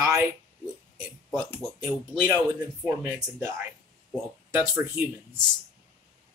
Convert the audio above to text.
Die, but it will bleed out within 4 minutes and die. Well, that's for humans.